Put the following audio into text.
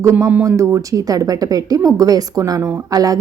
గుమ్మం ముందు ఊడ్చి తడిబట్ట పెట్టి ముగ్గు వేసుకున్నాను. అలాగే.